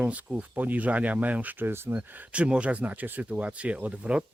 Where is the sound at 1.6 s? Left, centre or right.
Right.